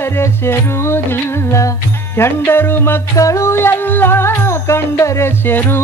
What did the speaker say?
ಸೇರುವುದಿಲ್ಲ, ಹೆಂಡರು ಮಕ್ಕಳು ಎಲ್ಲ ಕಂಡರೆ ಸೇರು.